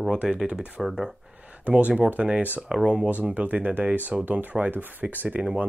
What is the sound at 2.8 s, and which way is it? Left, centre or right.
Speech, right.